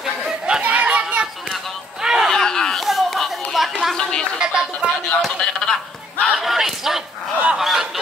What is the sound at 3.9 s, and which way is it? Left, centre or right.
Speech, centre.